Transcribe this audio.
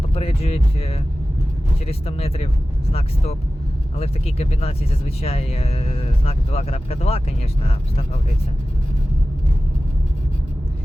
Попереджують через 100 метрів знак стоп. Але в такій комбінації зазвичай знак 2.2, звісно, встановлюється.